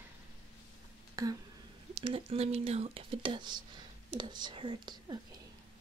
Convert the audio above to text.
Let me know if it does hurt, okay?